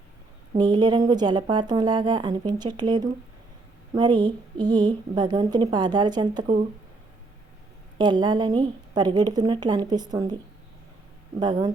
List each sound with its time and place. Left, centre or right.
0.5 s speech: centre
7.9 s speech: centre
11.3 s speech: centre